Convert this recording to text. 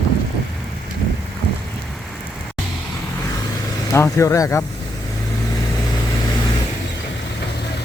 เอาเที่ยวแรกครับ